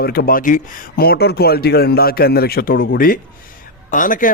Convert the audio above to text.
അവർക്ക് ബാക്കി മോട്ടോർ ക്വാളിറ്റികൾ ഉണ്ടാക്കുക എന്ന ലക്ഷ്യത്തോടു കൂടി ആനക്കയം.